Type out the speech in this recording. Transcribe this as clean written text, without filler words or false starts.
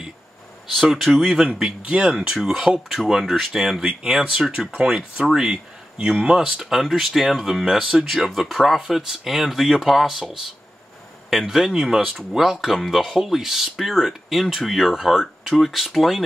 So to even begin to hope to understand the answer to point 3, you must understand the message of the prophets and the apostles. And then you must welcome the Holy Spirit into your heart to explain